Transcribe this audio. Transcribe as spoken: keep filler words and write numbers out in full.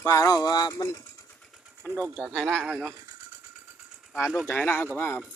ปลาเนาะว่ามัน มันลงจากไหหน้าเนาะ ปลาลงจากไหหน้าก็มา